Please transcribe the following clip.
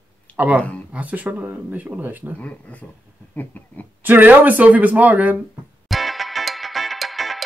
Aber hast du schon nicht unrecht, ne? Ja, ist so. Cheerio, Miss Sophie, bis morgen.